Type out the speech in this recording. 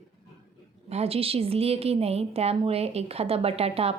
भाजी शिजली आहे की नाही त्यामुळे एखादा बटाटा.